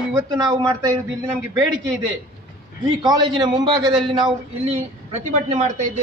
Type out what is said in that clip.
ಇವತ್ತು ನಾವು ಮಾಡ್ತಾ ಇರುವುದು, ಇಲ್ಲಿ ನಮಗೆ ಬೇಡಿಕೆ ಇದೆ. ಈ ಕಾಲೇಜಿನ ಮುಂಭಾಗದಲ್ಲಿ ನಾವು ಇಲ್ಲಿ ಪ್ರತಿಭಟನೆ ಮಾಡ್ತಾ ಇದ್ದೇವೆ.